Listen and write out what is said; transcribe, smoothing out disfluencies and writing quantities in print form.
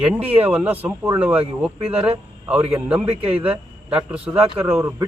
NDAವನ್ನು ಸಂಪೂರ್ಣವಾಗಿ ಒಪ್ಪಿದ್ದಾರೆ, ಅವರಿಗೆ ನಂಬಿಕೆ ಇದೆ. ಡಾಕ್ಟರ್ ಸುಧಾಕರ್ ಅವರು.